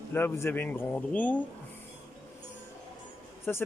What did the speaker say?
Là, vous avez une grande roue. Ça, c'est